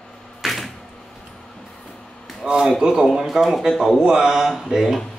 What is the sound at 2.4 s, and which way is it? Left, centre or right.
Speech, right.